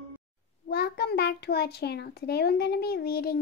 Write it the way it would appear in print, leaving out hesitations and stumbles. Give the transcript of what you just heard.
Welcome back to our channel. Today we're going to be reading